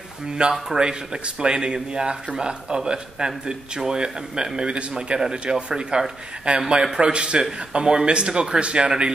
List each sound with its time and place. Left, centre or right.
0.4 s speech: centre